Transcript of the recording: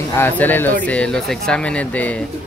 A hacerle los exámenes de.